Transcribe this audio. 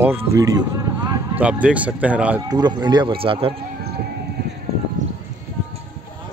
और वीडियो तो आप देख सकते हैं टूर ऑफ इंडिया पर जाकर।